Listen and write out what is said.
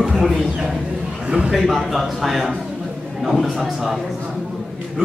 मुनि रुखकै मात्र छाया नहुन सक्छ।